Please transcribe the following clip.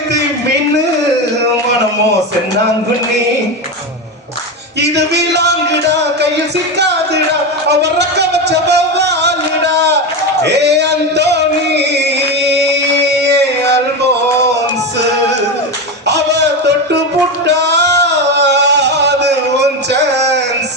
மீனு மனமோ சென்னாங்குண்ணி. இது வீலாங்குடா, கையில் சிக்காதுடா, அவர் ரக்க வச்ச வவ்வாலுடா. ஏ அந்தோனி, ஏ அல்போன்ஸ், அவ தொட்டு புட்டா அது உன் சான்ஸ்.